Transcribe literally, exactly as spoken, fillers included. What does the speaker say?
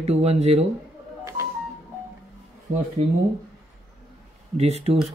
two one zero. First remove these two.